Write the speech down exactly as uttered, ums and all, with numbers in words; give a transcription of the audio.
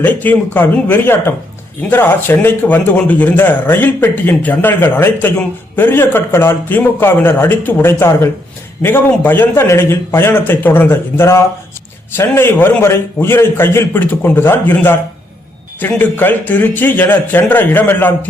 திமுகவின் வெறியாட்டம். இந்திரா சென்னைக்கு வந்து கொண்டு இருந்த ரயில் பெட்டியின் ஜன்னல்கள் அனைத்தையும் பெரிய கற்களால் திமுகவினர் அடித்து உடைத்தார்கள். மிகவும் பயந்த நிலையில் பயணத்தை தொடர்ந்த இந்திரா சென்னை வரும் வரை உயிரை கையில் பிடித்துக் கொண்டுதான் இருந்தார். திண்டுக்கல், திருச்சி என சென்ற இடமெல்லாம்.